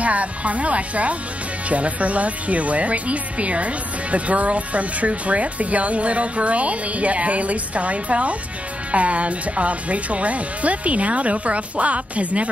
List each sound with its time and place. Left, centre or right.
0.0 s speech: right